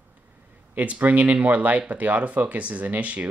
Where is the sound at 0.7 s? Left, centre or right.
Right.